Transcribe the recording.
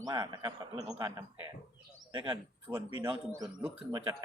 มากนะครับกับเรื่องของการทำแผน และการชวนพี่น้องชุมชนลุกขึ้นมาจัด